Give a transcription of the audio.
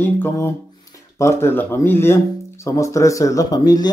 Como parte de la familia, somos 13 de la familia.